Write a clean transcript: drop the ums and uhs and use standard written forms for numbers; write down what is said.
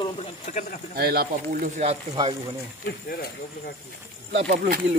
Tekan, tekan, tekan. 80 100 baru ni. 20 kaki. 80 kilo.